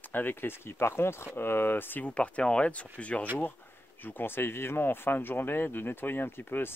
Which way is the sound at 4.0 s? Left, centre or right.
Left.